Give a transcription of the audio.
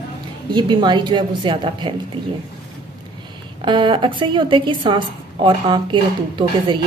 ये बीमारी जो है वो ज़्यादा फैलती है। अक्सर ये होता है कि सांस और आँख के रतूबतों के ज़रिए।